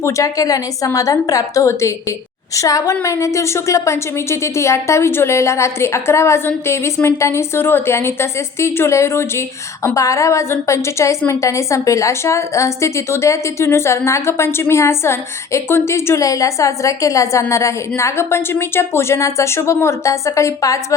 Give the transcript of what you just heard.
पूजा केल्याने समाधान प्राप्त होते. श्रावण महिन्यातील शुक्ल पंचमीची तिथी 28 जुलैला रात्री 11 वाजून 23 मिनिटांनी सुरू होते आणि तसेच 30 जुलै रोजी 12 वाजून 45 मिनिटांनी संपेल. अशा स्थितीत उदया तिथीनुसार नागपंचमी हा सण 29 जुलैला साजरा केला जाणार आहे. नागपंचमीच्या पूजनाचा शुभ मुहूर्त हा सकाळी 5.